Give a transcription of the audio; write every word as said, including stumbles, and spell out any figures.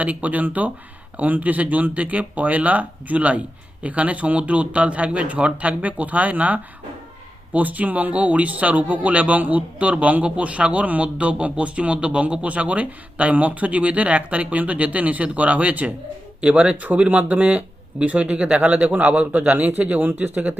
তারিখ পর্যন্ত, উনত্রিশে জুন থেকে পয়লা জুলাই এখানে সমুদ্র উত্তাল থাকবে, ঝড় থাকবে। কোথায় না পশ্চিমবঙ্গ, উড়িষ্যার উপকূল এবং উত্তর বঙ্গোপসাগর, মধ্য পশ্চিম মধ্য বঙ্গোপসাগরে। তাই মৎস্যজীবীদের এক তারিখ পর্যন্ত যেতে নিষেধ করা হয়েছে। এবারে ছবির মাধ্যমে বিষয়টিকে দেখালে দেখুন, আবহাওয়া দপ্তর জানিয়েছে যে উনত্রিশ থেকে।